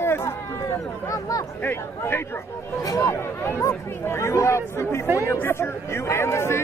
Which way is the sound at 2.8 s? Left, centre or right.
Left.